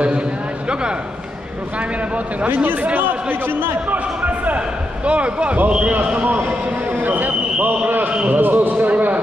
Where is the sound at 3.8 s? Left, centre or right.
Right.